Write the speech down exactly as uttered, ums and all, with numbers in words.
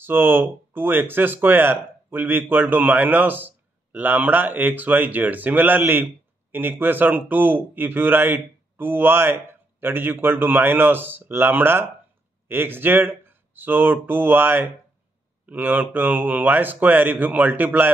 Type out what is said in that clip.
So two x square will be equal to minus lambda x y z. Similarly, in equation two, if you write two y, that is equal to minus lambda x z. So two y, uh, y square, if you multiply.